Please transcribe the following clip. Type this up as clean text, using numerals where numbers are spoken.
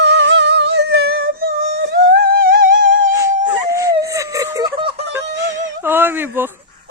Oi, mi bo.